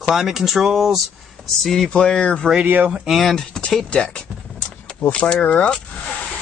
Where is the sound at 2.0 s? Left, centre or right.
Left.